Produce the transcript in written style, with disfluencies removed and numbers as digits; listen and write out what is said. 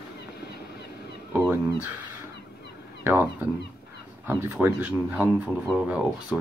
Und ja, dann haben die freundlichen Herren von der Feuerwehr auch so